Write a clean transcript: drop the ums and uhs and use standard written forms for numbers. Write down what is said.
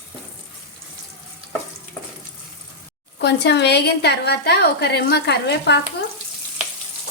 కొంచెం వేగిన తర్వాత ఒక రెమ్మ కరివేపాకు,